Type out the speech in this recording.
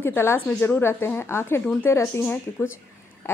की तलाश में ज़रूर रहते हैं। आंखें ढूंढते रहती हैं कि कुछ।